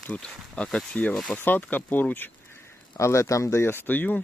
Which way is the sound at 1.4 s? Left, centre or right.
Left.